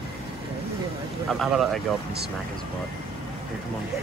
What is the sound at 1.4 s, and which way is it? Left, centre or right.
Speech, centre.